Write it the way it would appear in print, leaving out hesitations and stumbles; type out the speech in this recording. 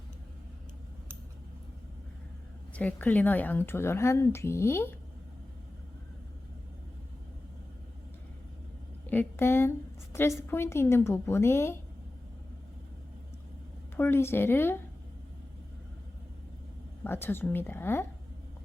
젤 클리너 양 조절한 뒤 일단 스트레스 포인트 있는 부분에 폴리젤을 맞춰줍니다.